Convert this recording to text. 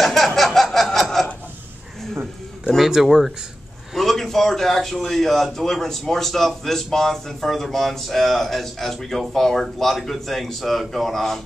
That means it works. We're looking forward to actually delivering some more stuff this month and further months as we go forward. A lot of good things going on.